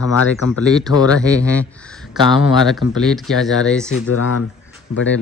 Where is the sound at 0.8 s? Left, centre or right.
Centre.